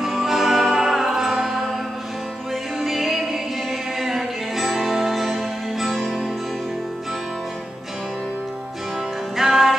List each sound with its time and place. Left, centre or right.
0.1 s music: centre
2.8 s music: centre
9.4 s music: centre